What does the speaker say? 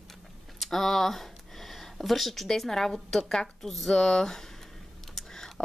Вършат чудесна работа както за